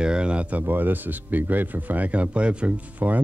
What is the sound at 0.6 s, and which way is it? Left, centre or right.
Speech, right.